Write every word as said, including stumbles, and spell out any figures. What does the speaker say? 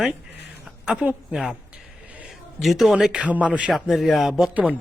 আপু, আহ, যেহেতু অনেক মানুষই আপনার আহ, বর্তমান।